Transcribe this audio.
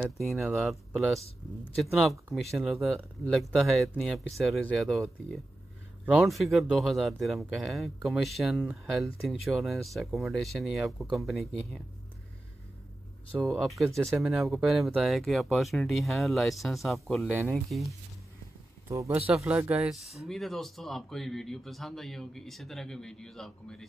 3000 plus जितना आपका commission लगता है, इतनी आपकी सैलरी ज़्यादा होती है। राउंड फिगर 2000 दिरहम का है। Commission, health insurance, accommodation ये आपको कंपनी की है। सो आपके जैसे मैंने आपको पहले बताया कि अपॉर्चुनिटी है लाइसेंस आपको लेने की, तो best of luck guys. उम्मीद है दोस्तों आपको ये वीडियो पसंद आई होगी। इसी तरह के वीडियोस आपको मेरे।